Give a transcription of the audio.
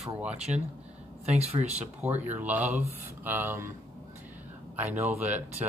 For watching. Thanks for your support, your love. I know that